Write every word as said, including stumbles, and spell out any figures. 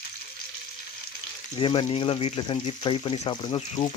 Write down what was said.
இதே மாதிரி நீங்களும் வீட்டில் செஞ்சு ஃப்ரை பண்ணி சாப்பிடுங்க. சூப்பர்.